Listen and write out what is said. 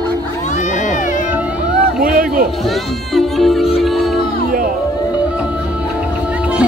뭐야 이거? 이야.